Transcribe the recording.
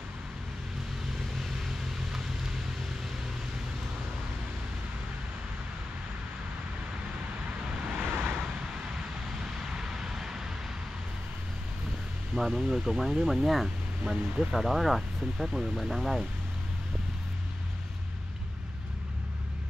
Mời mọi người cùng ăn với mình nha. Mình rất là đói rồi, xin phép mọi người mình ăn đây.